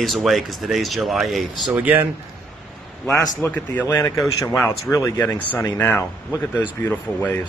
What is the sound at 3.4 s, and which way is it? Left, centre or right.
Speech, left.